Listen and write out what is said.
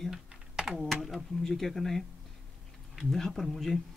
और अब मुझे क्या करना है, यहाँ पर मुझे।